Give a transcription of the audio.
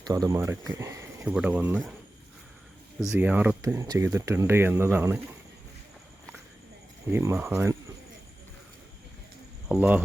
ഉസ്താദുമാരൊക്കെ ഇവിടെ വന്ന് സിയാറത്ത് ചെയ്തിട്ടുണ്ട് എന്നതാണ് ഈ മഹാൻ അള്ളാഹു.